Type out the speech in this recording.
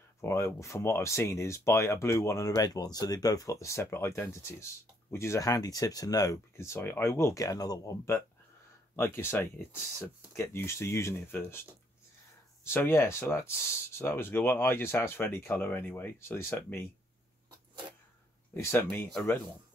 From what I've seen, is buy a blue one and a red one, so they both got the separate identities, which is a handy tip to know, because I will get another one, but like you say, it's get used to using it first. So yeah, so that was a good one. I just asked for any colour anyway, so they sent me a red one.